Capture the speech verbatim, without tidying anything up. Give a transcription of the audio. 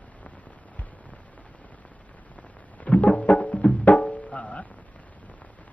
हाँ।